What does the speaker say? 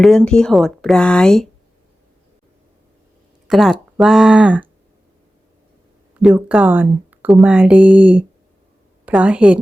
เรื่องที่โหดร้าย ตรัสว่า ดูก่อนกุมารี เพราะเหตุ